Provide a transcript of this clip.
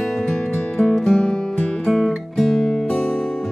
(no speech)